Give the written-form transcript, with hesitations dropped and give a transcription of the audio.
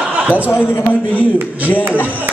That's why I think it might be you, Jen.